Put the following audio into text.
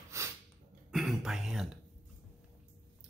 By hand.